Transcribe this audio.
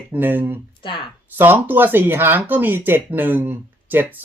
จ้ะ 71 2 ตัว 4 หางก็มี 71 7